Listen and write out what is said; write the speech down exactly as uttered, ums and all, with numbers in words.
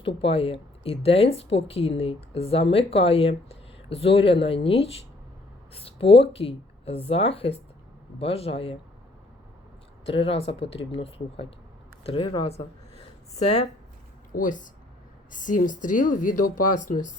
Наступає, і день спокійний замикає. Зоряна ніч спокій, захист бажає. Три рази потрібно слухати. Три рази. Це ось сім стріл від опасності.